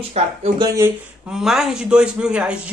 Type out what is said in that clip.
Cara, eu ganhei mais de R$ 2.000 de